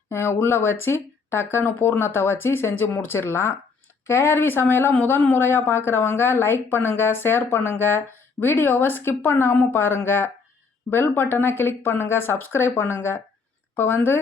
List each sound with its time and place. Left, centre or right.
0.1 s speech: left